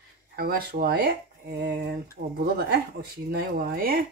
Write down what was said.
Xawaash waaye oo budada ah oo shiidnay waaye.